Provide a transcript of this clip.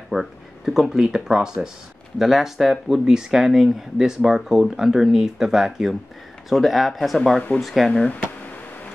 Network to complete the process. The last step would be scanning this barcode underneath the vacuum. So the app has a barcode scanner.